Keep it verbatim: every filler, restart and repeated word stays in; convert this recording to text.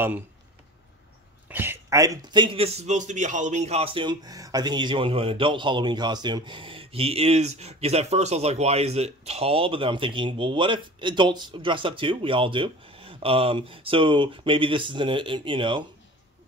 Um, I think this is supposed to be a Halloween costume. I think he's going to an adult Halloween costume. He is, because at first I was like, why is it tall? But then I'm thinking, well, what if adults dress up too? We all do. Um, so maybe this is an, you know,